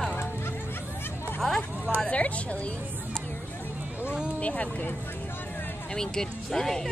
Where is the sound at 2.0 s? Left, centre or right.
Left.